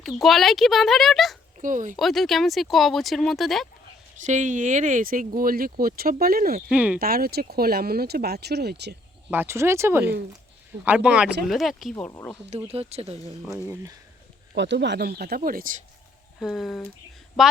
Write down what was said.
গলায় কি বাঁধা রে ওটা? কই? ওই তো কেমন সেই কবচের মতো দেখ। সেই এ রে, সেই গোল যে কচ্ছপ বলে না, তার হচ্ছে খোলা, মনে হচ্ছে বাছুর হয়েছে। বাছুর হয়েছে বলে। আর বাঁটগুলো দেখ কি বড় বড়। দুধ হচ্ছে তো ওই জন্য। ওই জন্য। কত বাদাম পাতা পড়েছে। হ্যাঁ।